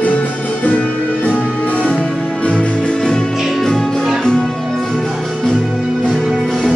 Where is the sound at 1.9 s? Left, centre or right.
Left.